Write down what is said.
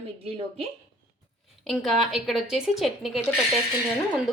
ఇడ్లీలోకి. ఇంకా ఇక్కడ వచ్చేసి చట్నీకి అయితే పెట్టేసుకుంటున్నాను. ముందు.